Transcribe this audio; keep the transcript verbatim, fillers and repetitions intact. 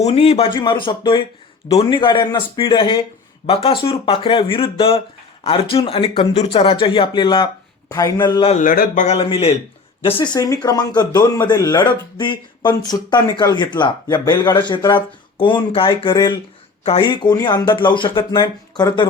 कोणीही बाजी मारू शकतोय. दोन्ही गाड्यांना स्पीड आहे. बकासूर पाखऱ्या विरुद्ध अर्जुन आणि कंदूरचा राजा ही आपल्याला फायनलला लढत बघायला मिळेल. जसे सेमी क्रमांक दोन मध्ये लढत होती, पण सुट्टा निकाल घेतला. या बैलगाडा क्षेत्रात कोण काय करेल, काही कोणी अंदाज लावू शकत नाही खरं तर.